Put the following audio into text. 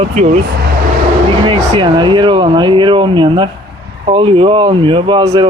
Atıyoruz. Dikmek isteyenler, yeri olanlar, yeri olmayanlar alıyor, almıyor. Bazıları